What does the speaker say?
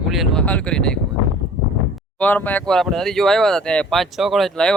પુલિયાનું હાલ કરી નાખ્યું. સવારમાં એકવાર આપણે નદી જોવા આવ્યા હતા, ત્યાં 5-6 કરોડ એટલા આવ્યા.